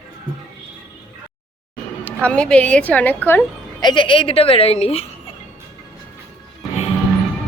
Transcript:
আমি বেরিয়েছি অনেকক্ষণ, এই যে এই দুটো বেরোয়নি।